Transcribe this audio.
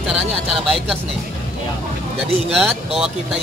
Acaranya acara bikers nih. Jadi ingat bahwa kita